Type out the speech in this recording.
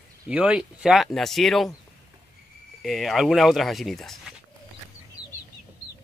Y hoy ya nacieron algunas otras gallinitas.